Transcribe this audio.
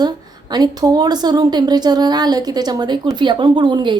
आणि थोडंसं रूम टेम्परेचरवर आलं की त्याच्यामध्ये कुल्फी आपण बुडवून घ्यायची.